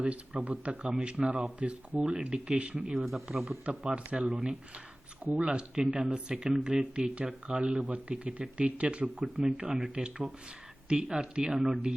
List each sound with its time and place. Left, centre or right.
0.0 s speech: right
1.5 s speech: right
2.9 s speech: centre
3.7 s speech: right